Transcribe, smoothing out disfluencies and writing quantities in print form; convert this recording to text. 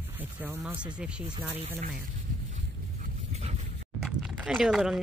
It's almost as if she's not even a mare. I do a little